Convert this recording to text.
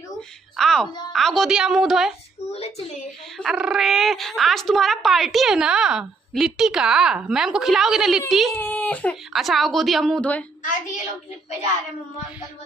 आओ आओ गोदिया मुंह धोए। स्कूल चले। अरे आज तुम्हारा पार्टी है ना लिट्टी का, मैम को खिलाओगे ना लिट्टी? अच्छा आओ गोदिया मुंह धोए। आज ये लोग ट्रिप पे जा रहे हैं मम्मा, कल।